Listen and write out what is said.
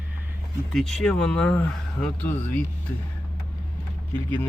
І тече вона ото звідти. Тільки не.